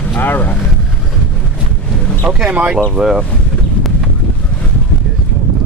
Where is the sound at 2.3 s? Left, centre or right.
Right.